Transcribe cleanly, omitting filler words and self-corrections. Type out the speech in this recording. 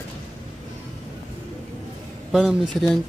Para mí serían